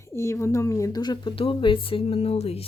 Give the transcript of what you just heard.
І воно мені дуже подобається, іменно листя.